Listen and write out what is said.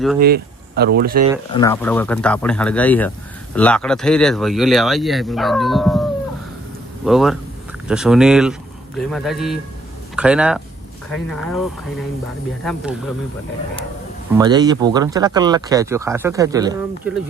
જો હે આ રોડ છે અને આપણે વખત આપણે હળગાઈ છે, લાકડા થઈ રહ્યા છે, ભાઈઓ લેવા ગયા છે પેલી બાજુ, બરોબર. તો સુનિલ. જય માતાજી. ખાઈને? ખાઈને આવ્યો, ખાઈને આવીને બહાર બેઠા, પ્રોગ્રામ પતાવી. મજા આવી ગઈ. પ્રોગ્રામ કેટલા કલાક ખેંચ્યો? ખાસો ખેંચ્યો લે. આમ કેટલો.